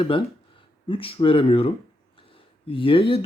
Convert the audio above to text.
Ben 3 veremiyorum. Y'ye